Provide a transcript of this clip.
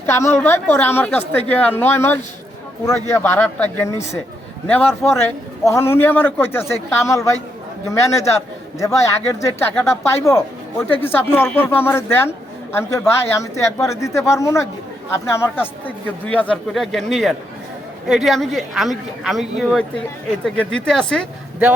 কামাল ভাই পরে আমার কাছ থেকে 9 মাস পুরো গিয়ে ভাড়াটা গিয়ে নিছে। নেওয়ার পরে ওখান উনি আমার কইতেছে, কামাল ভাই ম্যানেজার, যে ভাই আগের যে টাকাটা পাইবো ওইটা কিছু আপনি অল্প অল্প আমার দেন। আমি কই ভাই আমি তো একবারে দিতে পারবো না, আপনি আমার কাছ থেকে 2000 করে গিয়ে নিয়েন। এটি আমি কি ওই এই থেকে দিতে আসি দেওয়া।